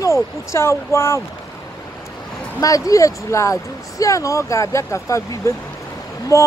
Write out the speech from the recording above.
Ọkwụcha ụgwọ ahụ, ma di ya jụrụ ajụ, si ya na ọ ga-abịa ka fabibe ma.